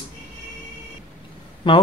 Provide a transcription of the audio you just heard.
Now